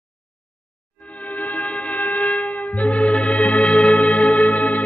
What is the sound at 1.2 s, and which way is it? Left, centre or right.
Music, left.